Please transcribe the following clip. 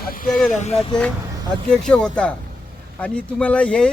हत्यारे धरणाचे अध्यक्ष होता आणि तुम्हाला हे.